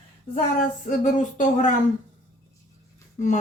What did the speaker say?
Зараз беру 100 грам.